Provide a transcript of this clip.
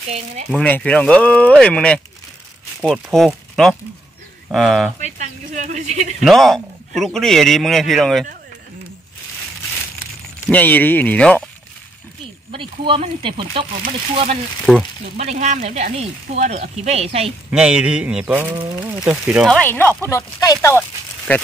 แกงเนี่ย มึงเนี่ยพี่น้องเอ้ย มึงเนี่ย โพดโพเนาะ ไปตั้งอยู่เฮือนมันสิ เนาะ กรุกกรีดีมึงเนี่ยพี่น้องเอ้ย ใหญ่ดีนี่เนาะ บ่ได้คั่วมัน แต่ฝนตกบ่ได้คั่วมัน โอ้ หรือบ่ได้งามเลย อันนี้คั่วหรือเอาขี้เบ้ใส่ ใหญ่ดีนี่ ป๊าดโธ่พี่น้อง เอาไว้นอกพุ่นรถใกล้โตด